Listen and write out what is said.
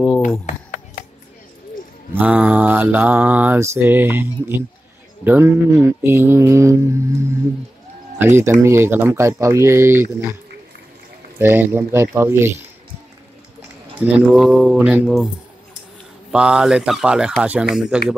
Nga la seng in don ing. Aji tami ye ka lamkai pau ye tana. Peng ka lamkai pau ye. Nen wo, nen wo. Pa le Tapa le Kha Siangtho min tawh.